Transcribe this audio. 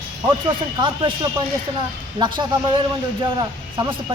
Outsourcing కార్పొరేషన్లో పనిచేస్తున్న 1,90,000 మంది ఉద్యోగుల సమస్య.